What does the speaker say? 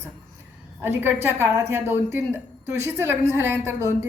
अलीकडच्या काळात ह्या 2-3 तुळशीचं लग्न झाल्यानंतर 2-3.